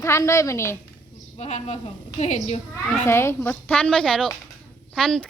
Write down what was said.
ทันเลยมื้อนี้ บ่ทันบ่ของคือเห็นอยู่ ไม่ใช่บ่ทันบ่ใช่ลูกทัน.